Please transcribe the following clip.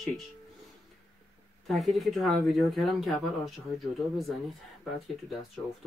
6. تأکیدی که تو همه ویدیو کردم که اول آرشه های جدا بزنید، بعد که تو دست جا افتاد.